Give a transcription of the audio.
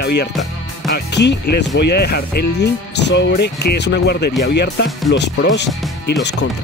Abierta. Aquí les voy a dejar el link sobre qué es una guardería abierta, los pros y los contras.